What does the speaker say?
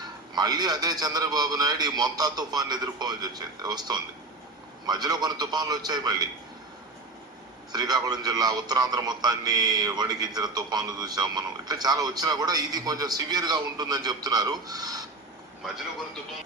మళ్ళీ అదే చంద్రబాబు నాయుడు ఈ మొంథా తుఫాన్ ఎదుర్కోవాల్సి వస్తుంది. మధ్యలో కొన్ని తుఫాన్లు వచ్చాయి. మళ్ళీ శ్రీకాకుళం జిల్లా, ఉత్తరాంధ్ర మొత్తాన్ని వణికించిన తుఫాన్లు చూసాం మనం. ఇట్లా చాలా వచ్చినా కూడా ఇది కొంచెం సివియర్ గా ఉంటుందని చెప్తున్నారు. మధ్యలో కొన్ని తుఫాన్లు.